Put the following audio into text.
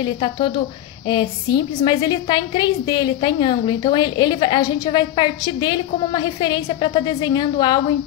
Ele tá todo simples, mas ele tá em 3D, ele tá em ângulo. Então, a gente vai partir dele como uma referência para tá desenhando algo.